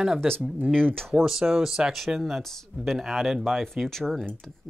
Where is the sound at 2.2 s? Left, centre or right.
Centre.